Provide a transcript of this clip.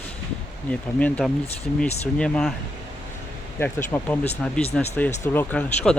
Nie pamiętam, nic w tym miejscu nie ma. Jak ktoś ma pomysł na biznes, to jest tu lokal. Szkoda.